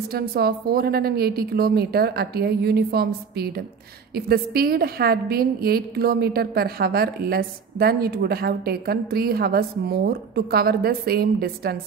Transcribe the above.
Distance of 480 km at a uniform speed. If the speed had been 8 km per hour less, then it would have taken 3 hours more to cover the same distance.